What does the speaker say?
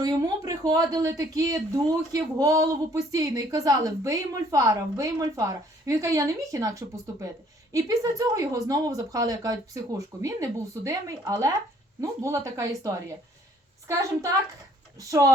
Йому приходили такі духи в голову постійно і казали: "Вбий Мольфара, вбий Мольфара". Він каже: "Я не міг інакше поступити". І після цього його знову запхали, як кажуть, в психушку. Він не був судимий, але, ну, була така історія. Скажімо так, що.